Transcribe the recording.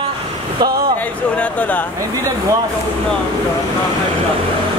Ito! Si Ives una tol ah. Ay, hindi nag-wash. Una.